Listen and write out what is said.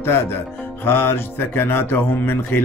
المعتادة خارج ثكناتهم من خلال.